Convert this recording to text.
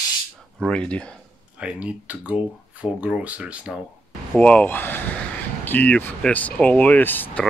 Ready. I need to go for groceries now. Wow, Kyiv as always.